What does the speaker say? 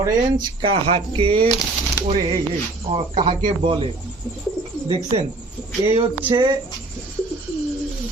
Orange কাহাকে ওরে এই কাহাকে বলে, দেখছেন? এই হচ্ছে।